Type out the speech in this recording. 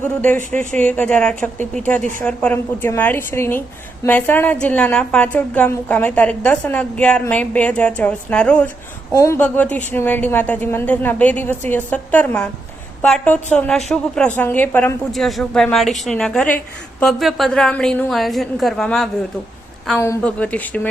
ગુરુદેવ શ્રી શ્રી 1008 શક્તિ પીઠાધીશ્વર પરમ પૂજ્ય માળીશ્રીની મહેસાણા જિલ્લાના પાંચોટ ગામ મુકામે તારીખ 10 અને 11 મે 2024ના રોજ ઓમ ભગવતી શ્રી મેલડી માતાજી મંદિરના 2 દિવસીય 17માં પાટોત્સવના શુભ પ્રસંગે પરમ પૂજ્ય અશોકભાઈ માળીશ્રીના ઘરે ભવ્ય પધરામણીનું આયોજન કરવામાં આવ્યું હતું. આ ઓમ ભગવતી શ્રી.